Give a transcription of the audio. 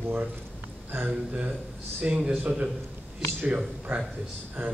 Work and seeing the sort of history of practice. And